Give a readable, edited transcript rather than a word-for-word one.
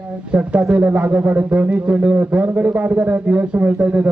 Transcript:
षटकातील लागोपाठ दोन्ही चेंडू दोन गडी बाद करण्यात यश मिळत आहे.